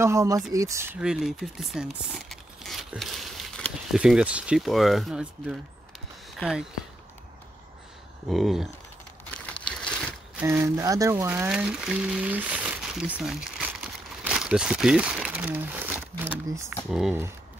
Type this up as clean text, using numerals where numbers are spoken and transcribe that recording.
Know how much each really? 50 cents. Do you think that's cheap or? No, it's duur. Kijk. Ooh. Yeah. And the other one is this one. That's the piece? Yeah, this. Oh.